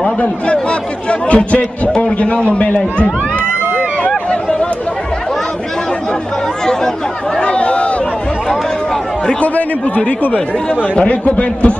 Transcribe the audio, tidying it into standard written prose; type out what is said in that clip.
Adın Küçük original Melayti. Rico benim pusu, Rico ben. Rico ben.